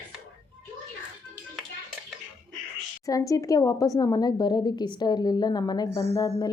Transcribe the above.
ಸಂಚಿತ್ಗೆ ವಾಪಸ್ ನಮ್ಮ ಮನೆಗೆ ಬರೋದಕ್ಕೆ ಇಷ್ಟ ಇರಲಿಲ್ಲ. ನಮ್ಮ ಮನೆಗೆ ಬಂದಾದಮೇಲೆ.